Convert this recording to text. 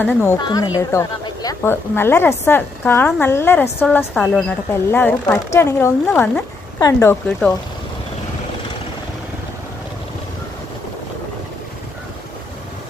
വന്ന് നോക്കുന്നുണ്ട് കേട്ടോ. അപ്പോൾ നല്ല കാണാൻ നല്ല രസമുള്ള സ്ഥലമാണ് കേട്ടോ. അപ്പോൾ എല്ലാവരും പറ്റുകയാണെങ്കിൽ ഒന്ന് വന്ന് കണ്ടോക്ക് കേട്ടോ.